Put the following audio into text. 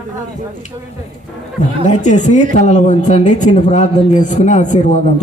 దయచేసి తలలు వంచండి, చిన్న ప్రార్థన చేసుకుని ఆశీర్వాదం.